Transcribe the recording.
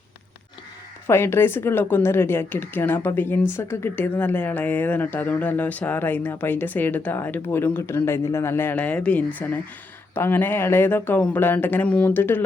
Fried റൈസൊക്കെയുള്ളതൊക്കെ ഒന്ന് റെഡിയാക്കി എടുക്കുകയാണ്. അപ്പോൾ ബീൻസൊക്കെ കിട്ടിയത് നല്ല ഇളയതാണ് കേട്ടോ. അതുകൊണ്ട് നല്ല ഉഷാറായിരുന്നു. അപ്പോൾ അതിന്റെ സൈഡത്തെ ആര് പോലും കിട്ടുന്നുണ്ടായിരുന്നില്ല. നല്ല ഇളയ ബീൻസാണ്. അപ്പോൾ അങ്ങനെ ഇളയതൊക്കെ ആകുമ്പോഴാണ്ട് ഇങ്ങനെ മൂത്തിട്ടുള്ള.